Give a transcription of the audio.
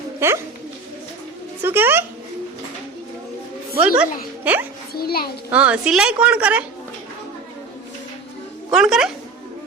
હે, શું કહેવાય? બોલ બોલ. હે? સિલાઈ. હા, સિલાઈ કોણ કરે? કોણ કરે?